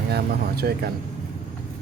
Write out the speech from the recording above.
งามมาห่อช่วยกัน